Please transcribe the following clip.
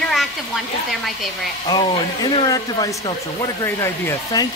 Interactive one, because they're my favorite. Oh, an interactive ice sculpture. What a great idea. Thank